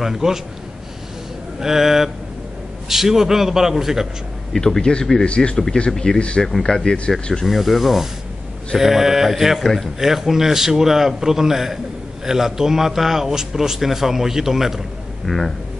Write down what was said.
Χρονικός. Σίγουρα πρέπει να το παρακολουθεί κάποιος. Οι τοπικές υπηρεσίες, οι τοπικές επιχειρήσεις έχουν κάτι έτσι αξιοσημείωτο εδώ, σε θέματα hacking, cracking; Έχουν σίγουρα πρώτον ελαττώματα ως προς την εφαρμογή των μέτρων. Ναι.